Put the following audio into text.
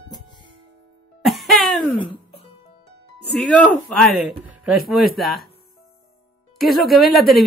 ¿Sigo? Vale. Respuesta. ¿Qué es lo que ve en la televisión?